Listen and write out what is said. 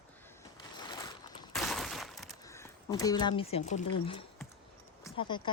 บางทีเวลามีเสียงคนเดิน ถ้าใกล้ๆ